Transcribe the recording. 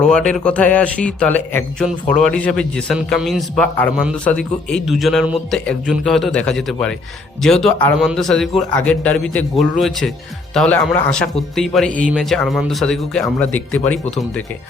ফরওয়ার্ডের কথায় আসি, তাহলে একজন ফরওয়ার্ড হিসেবে জেসন কামিন্স বা আরমান্দো সাদিকু, এই দুজনের মধ্যে একজনকে হয়তো দেখা যেতে পারে। যেহেতু আরমান্দো সাদিকুর আগের ডার্বিতে গোল রয়েছে, তাহলে আমরা আশা করতেই পারি এই ম্যাচে আরমান্দো সাদিকুকে আমরা দেখতে পারি প্রথম থেকে।